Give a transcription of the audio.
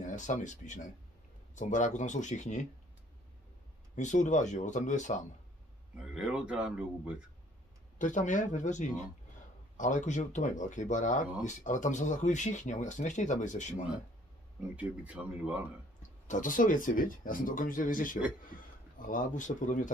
Ne? Sami spíš, ne? V tom baráku tam jsou všichni. Oni jsou dva, že jo? Lotrando je sám. No kde je Lotrando vůbec? Teď tam je, ve dveřích. No. Ale jakože to mají velký barák, no. Ale tam jsou takový všichni, oni asi nechtějí tam být se všema, ne? Oni chtějí být sami dva, ne? To jsou věci, viď? Já jsem to okamžitě vyřešil. A Lábu se podle mě.